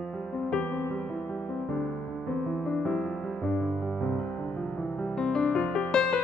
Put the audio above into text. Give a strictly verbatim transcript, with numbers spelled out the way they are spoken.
(no speech)